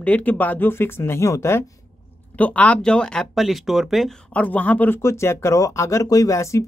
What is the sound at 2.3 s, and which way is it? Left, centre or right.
Speech, left.